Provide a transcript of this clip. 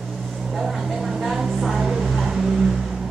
แล้วหันไปทางด้านซ้ายมือค่ะ